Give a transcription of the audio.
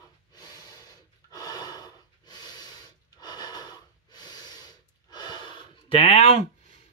Down.